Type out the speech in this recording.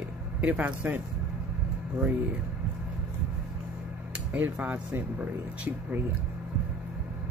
85 cent bread. 85 cent bread. Cheap bread.